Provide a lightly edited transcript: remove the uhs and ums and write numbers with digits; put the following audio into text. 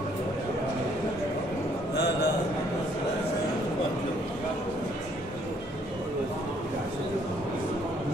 لا.